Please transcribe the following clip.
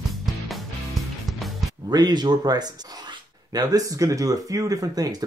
Raise your prices. Now this is going to do a few different things.